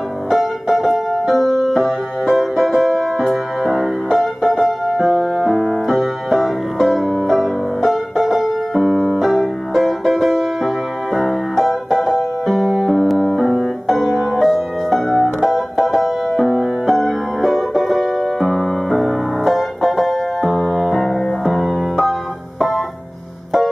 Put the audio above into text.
(no speech)